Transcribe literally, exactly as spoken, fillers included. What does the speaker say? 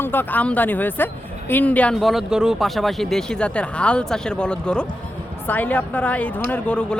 সংখ্যক আমদানি হয়েছে ইন্ডিয়ান বলদ গরু, পাশাপাশি দেশি জাতের হাল চাষের বলদ গরু। চাইলে আপনারা এই ধরনের গরুগুলো।